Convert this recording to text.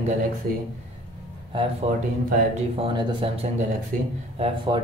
Galaxy F14 5G phone है। तो Samsung Galaxy F14।